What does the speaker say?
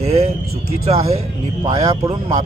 हे चुकीचं आहे. मी पाया पडून माफी.